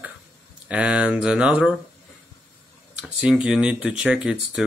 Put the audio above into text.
And another thing you need to check is to